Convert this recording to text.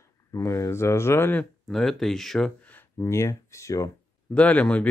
Мы зажали, но это еще не все. Далее мы